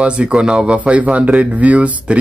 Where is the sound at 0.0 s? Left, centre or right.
Centre.